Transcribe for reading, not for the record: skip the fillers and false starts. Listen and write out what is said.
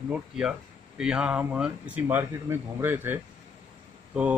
Note किया कि यहाँ हम इसी मार्केट में घूम रहे थे तो।